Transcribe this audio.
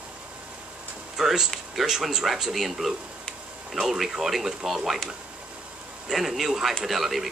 First, Gershwin's Rhapsody in Blue, an old recording with Paul Whiteman. Then a new high-fidelity